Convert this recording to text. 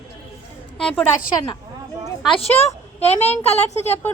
ఇప్పుడు అష్ అన్న. అషు, ఏమేం కలర్స్ చెప్పు.